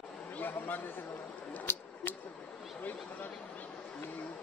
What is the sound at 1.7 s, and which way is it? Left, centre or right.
Speech, left.